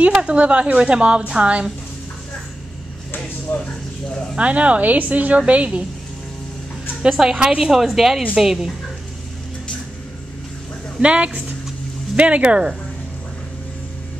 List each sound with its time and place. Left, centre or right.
0.2 s a woman's voice: right
3.5 s speech: left
4.4 s a woman's voice: right
7.0 s a woman's voice: centre
11.0 s a woman's voice: right